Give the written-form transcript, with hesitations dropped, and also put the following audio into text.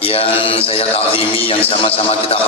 Yang saya takzimi, yang sama-sama kita